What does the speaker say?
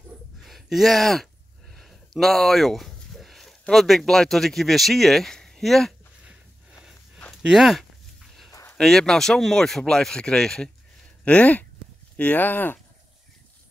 Ja. Nou joh. Wat ben ik blij dat ik je weer zie, hè? Ja. Ja. En je hebt nou zo'n mooi verblijf gekregen. Hè? Ja.